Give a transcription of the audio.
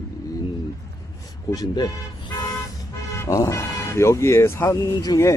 있는 곳인데, 여기에 산 중에.